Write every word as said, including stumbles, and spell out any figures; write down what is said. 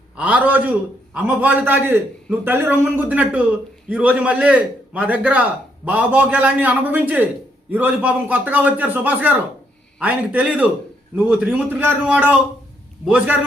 ఆ రోజు అమ్మ పాలు తాగి నువ్వు తల్లి రొమ్మును గుద్దినట్టు ఈ రోజు మళ్ళీ మా దగ్గర బాబోగ్యాలన్నీ అనుభవించి ఈరోజు పాపం కొత్తగా వచ్చారు సుభాష్ గారు. ఆయనకి తెలీదు నువ్వు త్రిమూర్తులు గారిని వాడావు, బోస్ గారిని.